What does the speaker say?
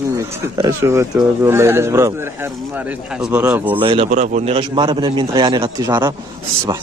Cuf a Wahabi, wallah ila bravo. Bravo, wallah ila bravo. Nniɣ-ac marra bnadem min dɣa yeɛni ɣa ttijara ṣṣbeḥ.